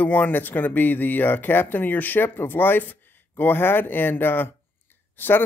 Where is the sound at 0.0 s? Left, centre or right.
Left.